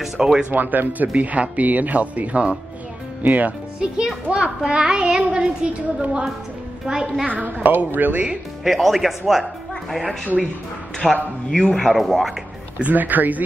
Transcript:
Just always want them to be happy and healthy, huh? Yeah. Yeah. She can't walk, but I am going to teach her to walk right now. Oh, really? Hey, Ollie, guess what? What? I actually taught you how to walk. Isn't that crazy?